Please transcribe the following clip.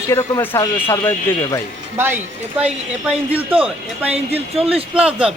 কিরকমের survive দেবে ভাই? ভাই, এপাই ইঞ্জিল তো, এপাই ইঞ্জিল 40 প্লাস যাবে।